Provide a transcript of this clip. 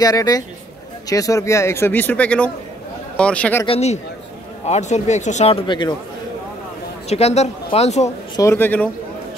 क्या रेट है? 600 रुपया, 120 रुपये किलो। और शकरकंदी 800 रुपये, 160 रुपये किलो। चुकंदर 500, 100 रुपये किलो।